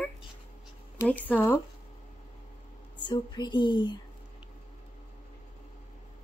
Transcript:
Like so. So pretty.